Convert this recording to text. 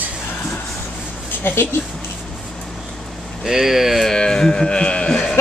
Okay. Yeah.